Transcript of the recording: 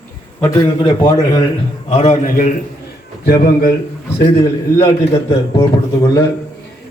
மற்ற எங்களுடைய பாடல்கள், ஆராதனைகள், ஜெபங்கள், செய்திகள் எல்லாற்றையும் கர்த்தர் பொறுப்படுத்திக் கொள்ள.